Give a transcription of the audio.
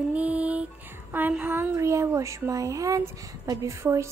Unique. I'm hungry, I wash my hands, but before